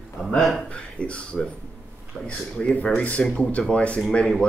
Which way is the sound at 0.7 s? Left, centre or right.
Left.